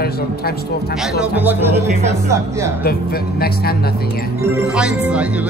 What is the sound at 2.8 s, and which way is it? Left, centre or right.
Speech, left.